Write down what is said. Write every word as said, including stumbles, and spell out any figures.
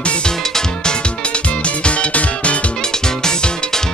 (no speech)